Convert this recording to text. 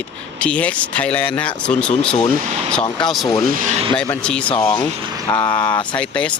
TH Thailand นะฮะ000290 ในบัญชี2ไซเตส